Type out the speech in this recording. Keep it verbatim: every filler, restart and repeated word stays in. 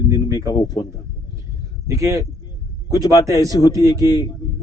दिन में का वो फोन था। देखिए, कुछ बातें ऐसी होती है कि।